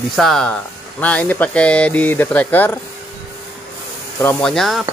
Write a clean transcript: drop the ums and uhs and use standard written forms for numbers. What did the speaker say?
Bisa. Nah, ini pakai di The Tracker. Kromonya.